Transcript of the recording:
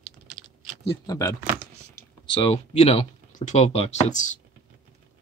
Yeah, not bad. So, you know, for 12 bucks, it's